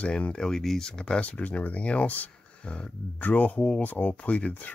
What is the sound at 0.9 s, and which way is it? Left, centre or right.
Speech, left.